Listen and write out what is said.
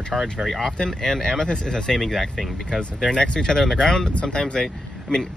Charge very often, and amethyst is the same exact thing because they're next to each other on the ground. Sometimes they, I mean,